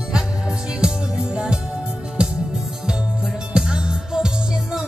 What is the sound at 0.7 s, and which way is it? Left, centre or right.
Music, right.